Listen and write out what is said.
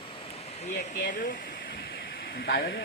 เฮียแกดู มันตายแล้วเนี่ย